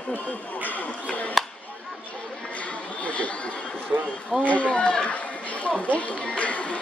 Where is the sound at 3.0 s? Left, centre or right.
Left.